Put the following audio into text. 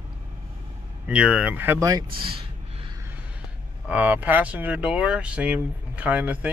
Your headlights. Passenger door, same kind of thing.